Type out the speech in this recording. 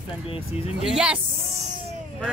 NBA season game? Yes.